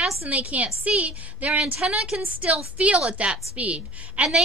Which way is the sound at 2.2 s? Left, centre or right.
Right.